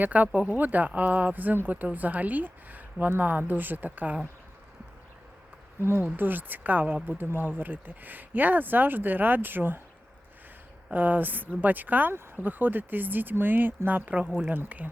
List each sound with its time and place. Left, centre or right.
0.0 s speech: right
5.8 s speech: right
6.1 s speech: right
10.9 s speech: right